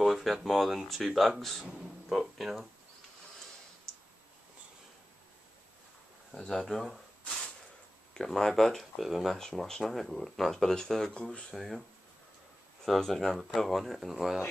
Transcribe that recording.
If we had more than two bags, but you know. There's our drawer. Got my bed, bit of a mess from last night, but not as bad as Fergal's, there you go. Fergal's don't even have a pillow on it, and like that.